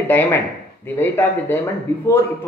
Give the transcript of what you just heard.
Diamond, the weight of the diamond before it